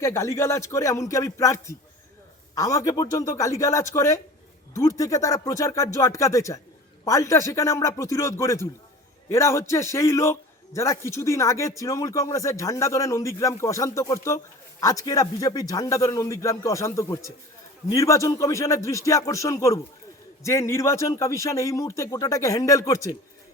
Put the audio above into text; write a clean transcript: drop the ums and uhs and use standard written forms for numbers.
গালিগালাজ করে, এমনকি আমি প্রার্থী, আমাকে পর্যন্ত গালিগালাজ করে, দূর থেকে তারা প্রচার কার্য আটকাতে চায়। পাল্টা সেখানে আমরা প্রতিরোধ গড়ে তুলি। এরা হচ্ছে সেই লোক যারা কিছুদিন আগে তৃণমূল কংগ্রেসের ঝান্ডা ধরে নন্দীগ্রামকে অশান্ত করত, আজকে এরা বিজেপির ঝান্ডা ধরে নন্দীগ্রামকে অশান্ত করছে। নির্বাচন কমিশনের দৃষ্টি আকর্ষণ করব যে নির্বাচন কমিশন এই মুহূর্তে গোটাটাকে হ্যান্ডেল করছেন।